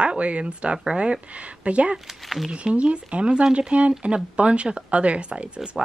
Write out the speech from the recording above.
That way and stuff, right? But yeah, and you can use Amazon Japan and a bunch of other sites as well.